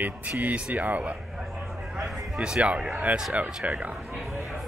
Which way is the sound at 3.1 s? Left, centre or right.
Right.